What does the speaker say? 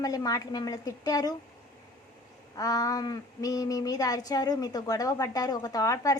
మిమ్మల్ని తిట్టారు, మీ మీద అరిచారు, మీతో గొడవ పడ్డారు. ఒక థర్డ్.